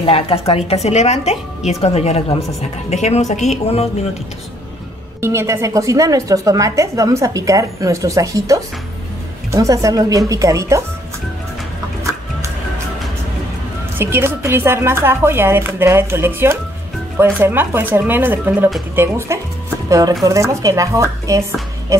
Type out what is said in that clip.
La cascarita se levante y es cuando ya las vamos a sacar. Dejémoslos aquí unos minutitos. Y mientras se cocinan nuestros tomates, vamos a picar nuestros ajitos. Vamos a hacerlos bien picaditos. Si quieres utilizar más ajo, ya dependerá de tu elección. Puede ser más, puede ser menos, depende de lo que a ti te guste. Pero recordemos que el ajo es